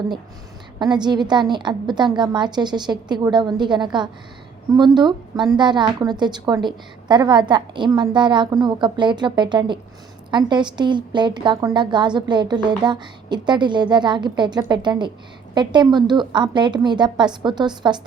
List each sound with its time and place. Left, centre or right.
0.8 s a woman's voice: centre